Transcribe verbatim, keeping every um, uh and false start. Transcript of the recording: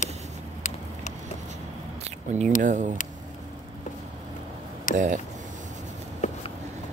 When you know that.